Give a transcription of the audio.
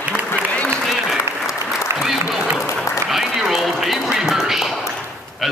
You remain standing. Please welcome 9-year-old Avery Hirsch.